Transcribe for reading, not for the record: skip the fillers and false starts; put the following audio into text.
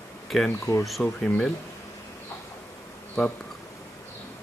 Cane Corso female pup.